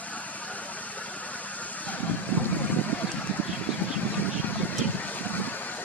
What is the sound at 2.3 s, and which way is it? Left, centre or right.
Vehicle, left.